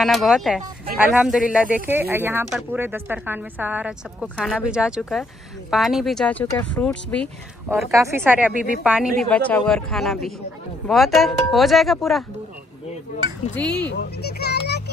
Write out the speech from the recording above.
खाना बहुत है अल्हम्दुलिल्लाह। देखिए यहाँ पर पूरे दस्तरखान में सारा सबको खाना भी जा चुका है, पानी भी जा चुका है, फ्रूट्स भी, और काफ़ी सारे अभी भी पानी भी बचा हुआ और खाना भी बहुत है, हो जाएगा पूरा जी।